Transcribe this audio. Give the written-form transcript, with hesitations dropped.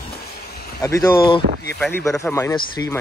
अभी तो ये पहली बर्फ़ है, -3।